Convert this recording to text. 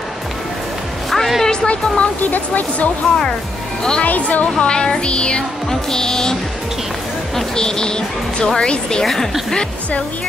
And there's like a monkey that's like Zohar. Oh. Hi, Zohar. Hi, Z. Okay. Zohar is there. So we